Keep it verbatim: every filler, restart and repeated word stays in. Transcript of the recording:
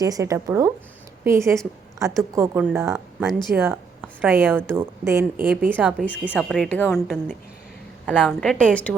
చేసేటప్పుడు పీసెస్ అతుక్కోకుండా మంచిగా ఫ్రై అవుతూ దేని ఏ పీస్ ఆ పీస్కి సపరేట్గా ఉంటుంది. అలా ఉంటే టేస్ట్.